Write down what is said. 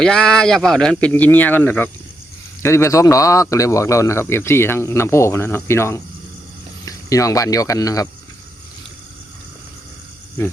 อย่าเฝ้าเดินเป็นกินเงี้ยกันดอก เดี๋ยวสิไปส่งดอกก็เลยบอกเรานะครับ FC ทั้งน้ำโพนะเนาะพี่น้อง พี่น้องบ้านเดียวกันนะครับ